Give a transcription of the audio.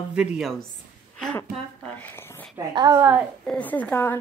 Videos. Thank you. All right, this is gone.